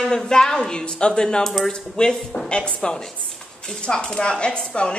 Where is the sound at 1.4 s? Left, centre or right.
Centre.